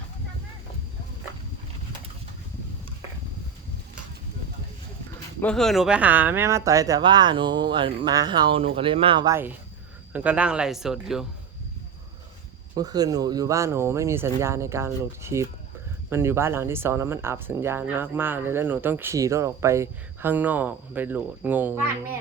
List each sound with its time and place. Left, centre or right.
5.4 s speech: centre
12.7 s speech: centre